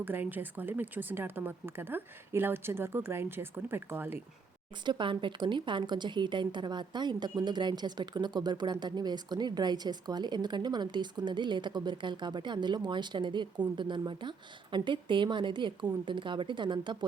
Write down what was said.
Grind చేసుకోవాలి. మీకు చూసింటే అర్థమవుతుంది కదా, ఇలా వచ్చేంత వరకు గ్రైండ్ చేసుకొని పెట్టుకోవాలి. నెక్స్ట్ పాన్ పెట్టుకుని పాన్ కొంచెం హీట్ అయిన తర్వాత ఇంతకుముందు గ్రైండ్ చేసి పెట్టుకున్న కొబ్బరి పొడి అంతటిని వేసుకొని డ్రై చేసుకోవాలి. ఎందుకంటే మనం తీసుకున్నది లేత కొబ్బరికాయలు కాబట్టి అందులో మాయిస్ట్ అనేది ఎక్కువ ఉంటుందన్నమాట. అంటే తేమ అనేది ఎక్కువ ఉంటుంది కాబట్టి దాని అంతా.